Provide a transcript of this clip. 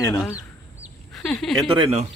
Yan, oh. Ito rin, oh.